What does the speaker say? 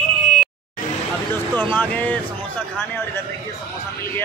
अभी दोस्तों हम आ गए समोसा खाने और इधर देखिए समोसा मिल गया।